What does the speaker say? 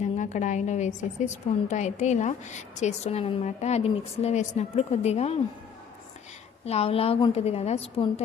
విధంగా కడాయిలో వేసేసి స్పూన్తో అయితే ఇలా చేస్తున్నాను అనమాట. అది మిక్సీలో వేసినప్పుడు కొద్దిగా లావులాగా ఉంటుంది కదా, స్పూన్తో.